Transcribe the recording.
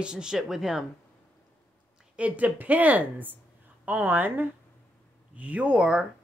Relationship with Him. It depends on your